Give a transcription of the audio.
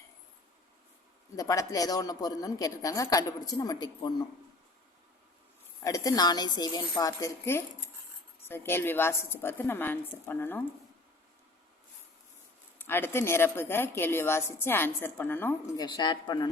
இந்த படத்தில் ஏதோ ஒன்று பொருந்தும்னு கேட்டிருக்காங்க, கண்டுபிடிச்சி நம்ம டிக் பண்ணணும். அடுத்து நானே செய்வேன் பார்த்து இருக்கு. ஸோ கேள்வி வாசித்து பார்த்து நம்ம ஆன்சர் பண்ணணும். அடுத்து நிரப்புக, கேள்வி வாசித்து ஆன்சர் பண்ணணும். இங்கே ஷேர் பண்ணணும்.